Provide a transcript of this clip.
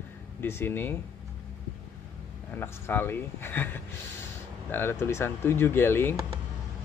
Di sini enak sekali. Dan ada tulisan 7 Geling.